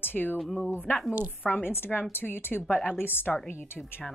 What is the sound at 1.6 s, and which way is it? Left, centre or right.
Speech, left.